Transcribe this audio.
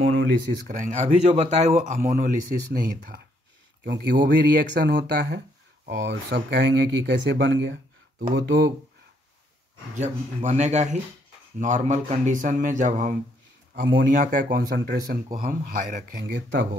Ammonolysis कराएंगे। अभी जो बताए वो अमोनोलिसिस नहीं था, क्योंकि वो भी रिएक्शन होता है और सब कहेंगे कि कैसे बन गया, तो वो तो जब बनेगा ही नॉर्मल कंडीशन में, जब हम अमोनिया का कॉन्सेंट्रेशन को हम हाई रखेंगे तब।